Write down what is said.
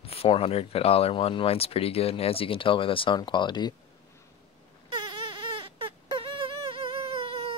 $400 one. Mine's pretty good, as you can tell by the sound quality.